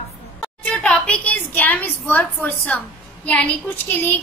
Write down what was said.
जो topic is game is work for some, यानी कुछ के लिए।